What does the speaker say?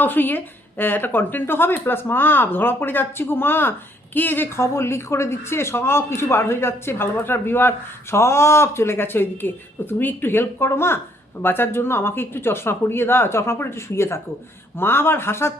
শুইয়ে একটা কন্টেন্টও হবে, প্লাস মা ধরা পড়ে যাচ্ছি গো মা, কে যে খবর লিক করে দিচ্ছে, সব কিছু বার হয়ে যাচ্ছে, ভালোবাসার বিবার সব চলে গেছে ওইদিকে। তো তুমি একটু হেল্প করো মা, বাঁচার জন্য আমাকে একটু চশমা পরিয়ে দাও, চশমা পরে একটু শুয়ে থাকো। মা আবার হাসাচ্ছে।